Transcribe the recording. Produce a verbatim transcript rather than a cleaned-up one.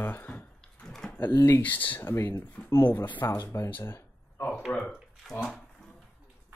Uh, at least, I mean, more than a thousand bones here. Oh, bro. What?